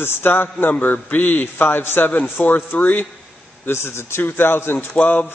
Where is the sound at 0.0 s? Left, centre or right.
Left.